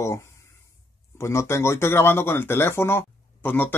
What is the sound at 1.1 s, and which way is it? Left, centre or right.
Speech, left.